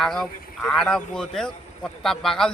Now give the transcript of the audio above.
ఆడపోతే కొత్త పగలు.